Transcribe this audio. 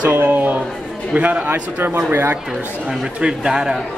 So we had isothermal reactors and retrieved data.